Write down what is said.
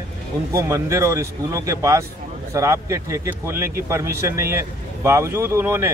उनको मंदिर और स्कूलों के पास शराब के ठेके खोलने की परमिशन नहीं है। बावजूद उन्होंने।